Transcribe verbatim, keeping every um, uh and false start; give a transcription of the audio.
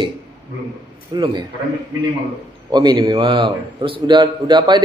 Belum. Belum ya? Karena minimal. Oh, minimal. Terus udah udah apa?